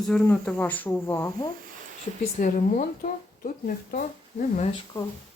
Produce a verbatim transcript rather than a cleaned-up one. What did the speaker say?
Звернути вашу увагу, що після ремонту тут ніхто не мешкав.